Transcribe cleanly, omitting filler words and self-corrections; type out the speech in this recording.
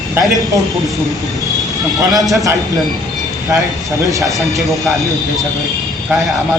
Direct तोडफोड सुरू केली, पण कोणाचंच ऐकलं नाही. काय सगळे शासनचे लोक आले होते सगळे, काय आम्हाला.